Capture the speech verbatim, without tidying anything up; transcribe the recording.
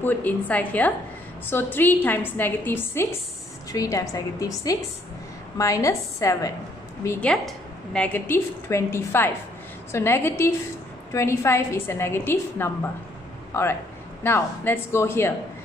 Put inside here. So three times negative six, three times negative six minus seven. We get negative twenty-five. So negative twenty-five is a negative number. Alright, now let's go here.